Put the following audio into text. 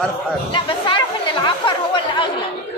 عارف حاجة. لا بس اعرف ان العقر هو اللي أغلى.